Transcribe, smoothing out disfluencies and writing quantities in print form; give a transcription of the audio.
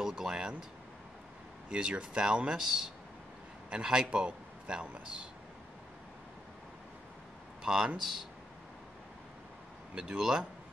Gland. Here's your thalamus and hypothalamus. Pons, medulla.